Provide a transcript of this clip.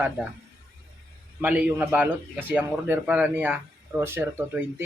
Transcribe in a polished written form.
Mali yung nabalot kasi ang order para niya Rouser 220.